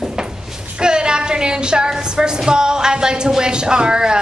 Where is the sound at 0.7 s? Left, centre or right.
Right.